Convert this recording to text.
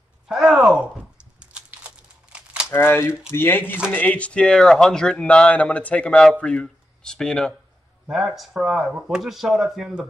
How? All right, the Yankees in the HTA are 109. I'm going to take them out for you, Spina. Max Fry. We'll just show it at the end of the